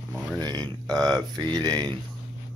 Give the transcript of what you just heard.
Morning, feeding.